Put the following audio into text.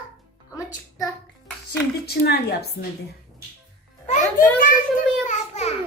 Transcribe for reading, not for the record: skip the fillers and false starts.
Ama çıktı. Şimdi Çınar yapsın hadi. Ben saçımı yapıştırdım.